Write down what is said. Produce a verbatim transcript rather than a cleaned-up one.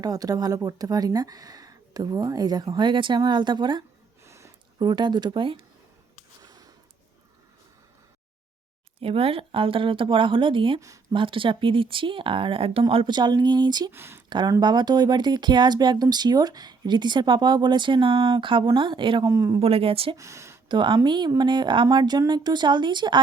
অতটা ভালো পড়তে পারি না, তবুও এই দেখো হয়ে গেছে আমার আলতা পরা পুরোটা দুটো পায়ে। এবার আলতা টালতা পরা হলো, দিয়ে ভাতটা চাপিয়ে দিচ্ছি। আর একদম অল্প চাল নিয়ে নিয়েছি, কারণ বাবা তো ওই বাড়ি থেকে খেয়ে আসবে একদম শিওর। রীতিশার পাপাও বলেছে না খাবো না, এরকম বলে গেছে। তো আমি মানে আমার জন্য একটু চাল দিয়েছি। আর।